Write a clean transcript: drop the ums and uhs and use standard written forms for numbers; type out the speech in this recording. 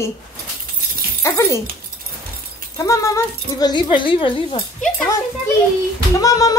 Everly. Come on, Mama. Leave her, leave her, leave her, leave her. Come on. Come on, Mama.